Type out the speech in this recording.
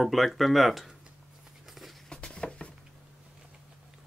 Black than that.